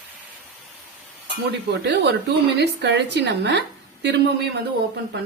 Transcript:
மூடி போட்டு ஒரு 2 மினிட்ஸ் கழிச்சு நம்ம திரும்பவுமே வந்து ஓபன் பண்ண.